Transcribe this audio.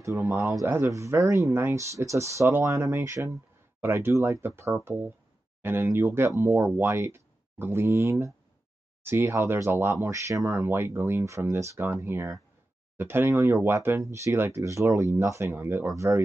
Through the models. It has a very nice, it's a subtle animation, but I do like the purple. And then you'll get more white glean. See how there's a lot more shimmer and white gleam from this gun here. Depending on your weapon, you see like there's literally nothing on it or very